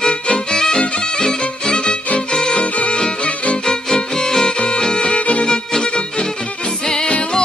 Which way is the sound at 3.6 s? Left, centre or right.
Centre.